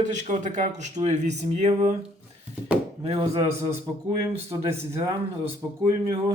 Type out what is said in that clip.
Плиточка отака коштує 8 євро. Ми його зараз розпакуємо, 110 грам, розпакуємо його.